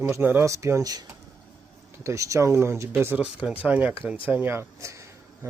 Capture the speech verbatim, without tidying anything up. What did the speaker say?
Można rozpiąć, tutaj ściągnąć bez rozkręcania, kręcenia.